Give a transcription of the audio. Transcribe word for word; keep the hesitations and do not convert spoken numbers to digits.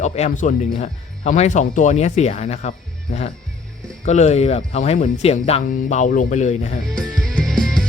Op amp ส่วนหนึ่งนะฮะทำให้ สอง ตัวนี้เสียนะครับนะฮะ ก็เลยแบบทำให้เหมือนเสียงดังเบาลงไปเลยนะฮะ